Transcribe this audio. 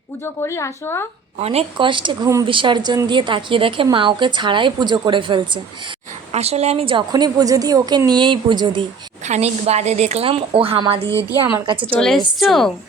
পুজো করি, আসো। অনেক কষ্টে ঘুম বিসর্জন দিয়ে তাকিয়ে দেখে মা ওকে ছাড়াই পুজো করে ফেলছে। আসলে আমি যখনই পুজো দিই ওকে নিয়েই পুজো দিই। খানিক বাদে দেখলাম ও হামা দিয়ে দিয়ে আমার কাছে চলে এসছো।